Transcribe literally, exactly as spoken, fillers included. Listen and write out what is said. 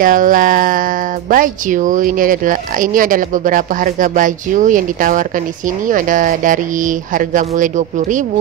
Adalah baju, ini adalah ini adalah beberapa harga baju yang ditawarkan di sini. Ada dari harga mulai dua puluh ribu.